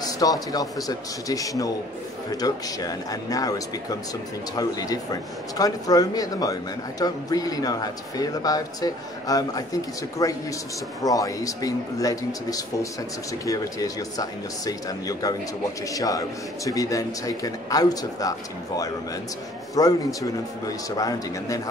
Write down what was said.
Started off as a traditional production and now has become something totally different. It's kind of thrown me at the moment. I don't really know how to feel about it. I think it's a great use of surprise, being led into this full sense of security as you're sat in your seat and you're going to watch a show, to be then taken out of that environment, thrown into an unfamiliar surrounding, and then